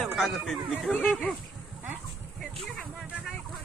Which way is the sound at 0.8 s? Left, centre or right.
Centre.